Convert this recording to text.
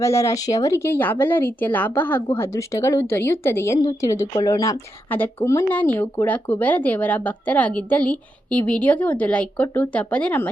ಯಾವೆಲ್ಲ ರಾಶಿಯವರಿಗೆ ಯಾವೆಲ್ಲ ರೀತಿಯ ಲಾಭ ಹಾಗೂ ಅದೃಷ್ಟಗಳು ದೊರೆಯುತ್ತದೆ ಎಂದು ತಿಳಿದುಕೊಳ್ಳೋಣ. ಅದಕ್ಕೂ ಮುನ್ನ ನೀವು ಕೂಡ ಕುಬೇರ ದೇವರ ಭಕ್ತರಾಗಿದ್ದಲ್ಲಿ ಈ ವಿಡಿಯೋಗೆ ಒಂದು ಲೈಕ್ ಕೊಟ್ಟು ತಪ್ಪದೇ ನಮ್ಮ